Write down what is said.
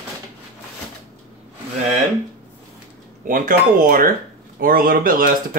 Then 1 cup of water, or a little bit less depending.